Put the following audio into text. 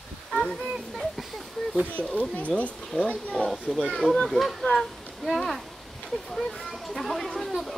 Frisch da oben, ne? Ja? Oh, so weit oben. Ja. Der holt sich dort.